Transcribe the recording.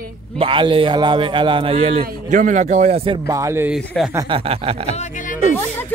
Vale, a la Nayeli. Yo me lo acabo de hacer, vale, dice.